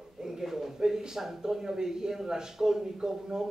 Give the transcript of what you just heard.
En que don Félix Antonio veía en Raskolnikov un